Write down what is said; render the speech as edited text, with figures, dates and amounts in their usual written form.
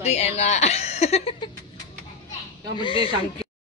Penting enak. Yang penting sangkit.